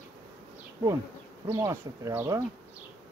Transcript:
Bun, frumoasă treabă.